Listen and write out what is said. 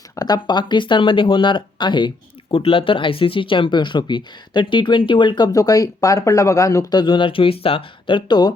आता पाकिस्तानमध्ये होणार आहे कुठला? तर ICC champions trophy. तर T20 world cup जो काही पार पडला बघा नुकताच 2024चा, तर तो.